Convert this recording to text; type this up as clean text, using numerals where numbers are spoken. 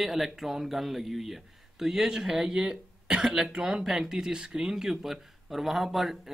Electron gun लगी हुई है। तो ये जो है ये इलेक्ट्रॉन फेंकती थी स्क्रीन के ऊपर और वहाँ पर।